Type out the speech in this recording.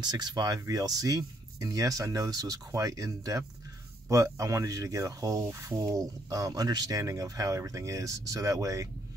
65 BLC. And yes, I know this was quite in-depth, but I wanted you to get a whole full understanding of how everything is, so that way